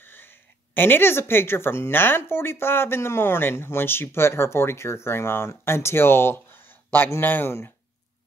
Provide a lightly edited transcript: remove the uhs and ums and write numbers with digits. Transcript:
And it is a picture from 9:45 in the morning when she put her Forticure cream on until like noon.